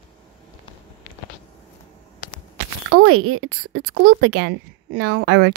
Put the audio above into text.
Oh wait, it's Gloop again. No, I wrote.